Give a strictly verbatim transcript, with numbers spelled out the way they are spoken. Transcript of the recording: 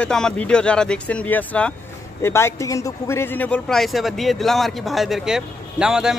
হয়তো আমার ভিডিও যারা দেখছেন ভিউয়ার্সরা, এই বাইকটি কিন্তু খুবই রিজনেবল প্রাইসে দিয়ে দিলাম আর কি ভাইদেরকে, দামাদামি।